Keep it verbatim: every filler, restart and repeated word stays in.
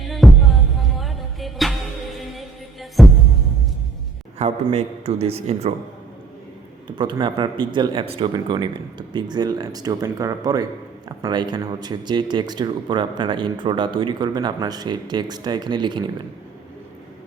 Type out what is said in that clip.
Prends-moi dans tes bras, je n'ai plus personne. How to make to this intro. তো প্রথমে আপনার pixel অ্যাপসটি open করে নেবেন। তো পিক্সেল অ্যাপসটি ওপেন করার পরে আপনারা এখানে হচ্ছে যে টেক্সটের উপরে আপনারা ইন্ট্রোটা তৈরি করবেন, আপনার সেই টেক্সটটা এখানে লিখে নেবেন।